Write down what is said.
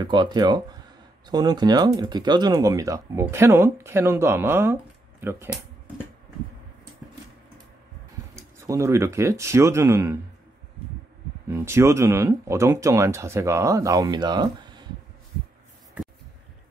것 같아요. 손은 그냥 이렇게 껴주는 겁니다. 뭐 캐논도 아마 이렇게 손으로 이렇게 쥐어주는 어정쩡한 자세가 나옵니다.